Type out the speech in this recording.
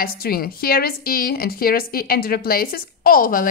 String. Here is E and here is E, and replaces all the